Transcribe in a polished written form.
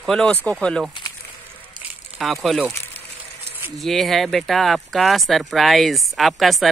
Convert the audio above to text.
खोलो उसको, खोलो, हाँ खोलो। ये है बेटा आपका सरप्राइज, आपका।